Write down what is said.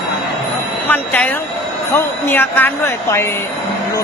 มั่นใจทั้งเขามีอาการด้วยต่อยหลุด